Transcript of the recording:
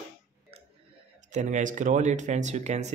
Then guys, scroll it friends, you can see.